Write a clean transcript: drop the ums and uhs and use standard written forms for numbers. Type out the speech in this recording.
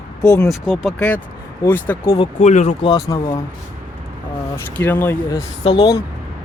Повний склопакет, ось такого кольору класного шкіряний салон.